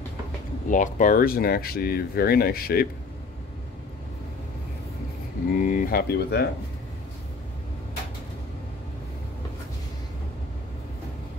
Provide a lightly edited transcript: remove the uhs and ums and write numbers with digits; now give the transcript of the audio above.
Lock bars in actually very nice shape. I'm happy with that.